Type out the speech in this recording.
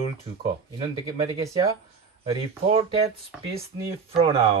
Rule 2-ko. Inon dake, mai dake sea, reported speech-ni pronoun.